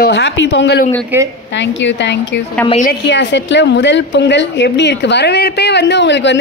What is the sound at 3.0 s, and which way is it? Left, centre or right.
A woman's voice, left.